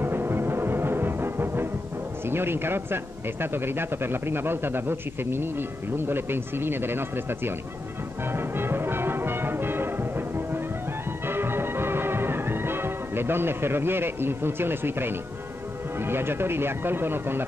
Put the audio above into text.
Signori in carrozza è stato gridato per la prima volta da voci femminili lungo le pensiline delle nostre stazioni. Le donne ferroviere in funzione sui treni. I viaggiatori le accolgono con la